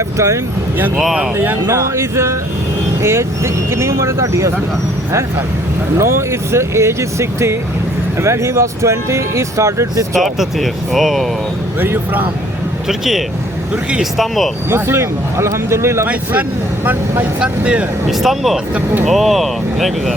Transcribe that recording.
Time. Young, from the young No is age, ਕਿੰਨੀ ਉਮਰ ਹੈ ਤੁਹਾਡੀ ਅਸਲ ਹੈ? No, its age is 60. When he was 20, he started this job. Started here. Oo. Where you from? Türkiye. Turkey. İstanbul. Muslim. Alhamdulillah. My Muslim. son there. İstanbul. İstanbul. Oo, ne güzel.